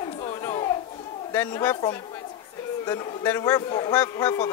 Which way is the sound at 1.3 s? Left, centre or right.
Centre.